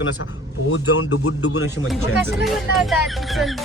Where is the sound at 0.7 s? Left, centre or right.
Left.